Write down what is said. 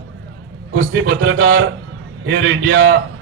कुस्ती पत्रकार, air India.